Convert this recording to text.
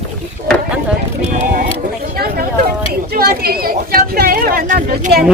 Tab tom tus me ntxhais.